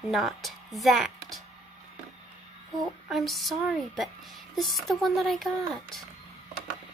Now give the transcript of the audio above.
Not that. Well, I'm sorry, but this is the one that I got.